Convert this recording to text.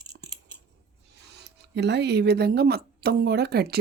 ఇలా ఈ విధంగా మొత్తం కూడా కట్.